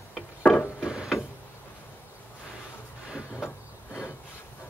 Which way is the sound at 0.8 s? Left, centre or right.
Centre.